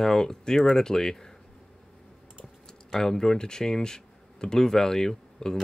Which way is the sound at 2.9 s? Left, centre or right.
Centre.